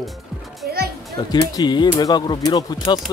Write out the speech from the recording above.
자, 길티 외곽으로 밀어붙였어요.